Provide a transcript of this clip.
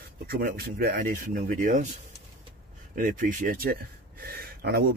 for coming up with some great ideas for new videos. Really appreciate it. And I will